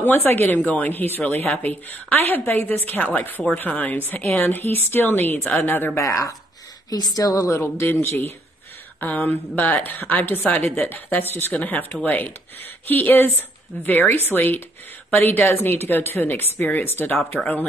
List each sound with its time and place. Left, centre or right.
0.0 s a woman's voice: left
5.9 s speech: left
7.6 s speech: left
9.0 s a woman's voice: left